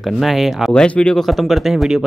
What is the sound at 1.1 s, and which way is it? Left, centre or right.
Speech, centre.